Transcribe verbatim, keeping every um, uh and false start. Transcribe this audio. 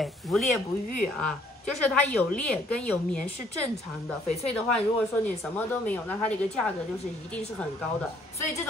无裂不玉啊，就是它有裂跟有棉是正常的。翡翠的话，如果说你什么都没有，那它的一个价格就是一定是很高的。所以这种。